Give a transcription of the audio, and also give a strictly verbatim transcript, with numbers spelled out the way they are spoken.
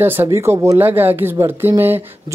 सभी को बोला गया कि इस भर्ती में।